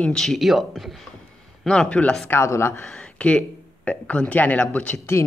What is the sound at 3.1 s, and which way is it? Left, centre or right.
Speech, centre.